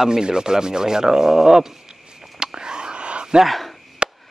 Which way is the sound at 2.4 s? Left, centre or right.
Right.